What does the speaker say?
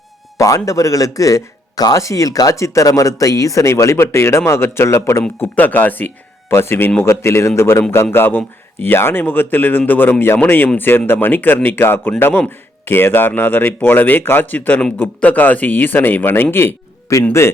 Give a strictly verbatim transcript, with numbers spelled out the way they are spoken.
பாண்டவர்களுக்கு காசியில் காட்சி தர மறுத்த ஈசனை வழிபட்ட இடமாகச் சொல்லப்படும் குப்த காசி. பசுவின் முகத்திலிருந்து வரும் கங்காவும் யானை முகத்திலிருந்து வரும் யமுனையும் சேர்ந்த மணிகர்ணிகா குண்டமும் கேதார்நாதரைப் போலவே காட்சி தரும் குப்தகாசி ஈசனை வணங்கி பின்பு.